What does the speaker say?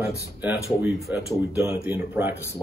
That's what we've done at the end of practice.